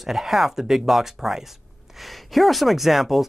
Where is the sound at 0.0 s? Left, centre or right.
Centre.